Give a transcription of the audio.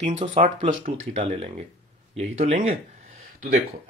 360 plus 2 theta ले लेंगे, यही तो लेंगे। तो देखो